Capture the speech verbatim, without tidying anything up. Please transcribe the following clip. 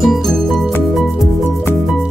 (no speech)